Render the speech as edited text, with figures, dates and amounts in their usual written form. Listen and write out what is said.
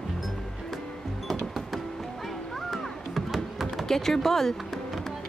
Get your ball.